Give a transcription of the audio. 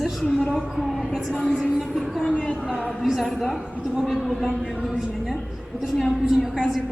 W zeszłym roku pracowałam między innymi na Pyrkonie dla Blizzarda i to w ogóle było dla mnie wyróżnienie, bo też miałam później okazję.